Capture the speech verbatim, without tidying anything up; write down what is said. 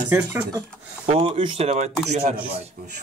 O üç terabaytlık bir hard disk. Terabaytmış.